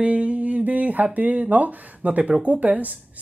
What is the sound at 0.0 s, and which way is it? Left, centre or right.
Speech, right.